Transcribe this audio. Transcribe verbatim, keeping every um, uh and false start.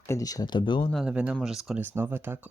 Kiedyś ale to było, no ale wiadomo, że skoro jest nowe, tak,